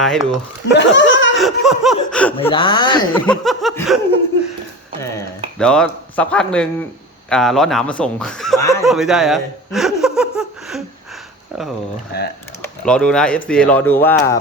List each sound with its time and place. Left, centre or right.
0.0 s speech: centre
0.7 s laughter: left
1.4 s speech: centre
2.5 s speech: centre
3.1 s speech: centre
5.5 s speech: centre
8.8 s speech: centre
12.1 s speech: left
12.8 s speech: centre